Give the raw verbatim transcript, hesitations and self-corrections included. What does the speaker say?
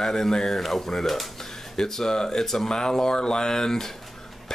Right in there and open it up. It's a, it's a Mylar lined.